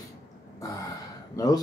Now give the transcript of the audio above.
Now those